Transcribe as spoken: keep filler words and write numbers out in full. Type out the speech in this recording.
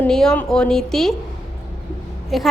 নিয়ম ও নীতি। এখানে।